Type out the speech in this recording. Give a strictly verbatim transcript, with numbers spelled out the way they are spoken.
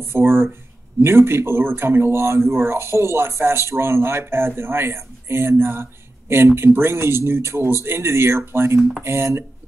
For new people who are coming along who are a whole lot faster on an iPad than I am, and, uh, and can bring these new tools into the airplane and.